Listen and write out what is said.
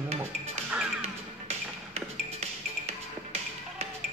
無。